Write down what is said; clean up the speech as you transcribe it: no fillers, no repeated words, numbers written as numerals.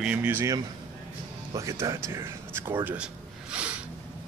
Game Museum. Look at that, dude. That's gorgeous.